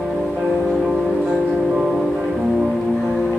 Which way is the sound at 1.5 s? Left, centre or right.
Centre.